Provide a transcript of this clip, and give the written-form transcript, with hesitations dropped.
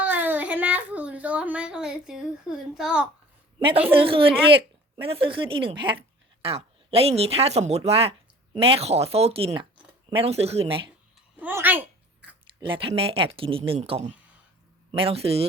เลยให้แม่คืนโซ่แม่ก็เลยซื้อคืนโซ่ แม่ต้องซื้อคืนอีก แม่ต้องซื้อคืนอีกหนึ่งแพ็คอ้าวแล้วอย่างนี้ถ้าสมมุติว่าแม่ขอโซ่กินอ่ะ แม่ต้องซื้อคืนไหม ไม่ และถ้าแม่แอบกินอีกหนึ่งกล่อง แม่ต้องซื้อ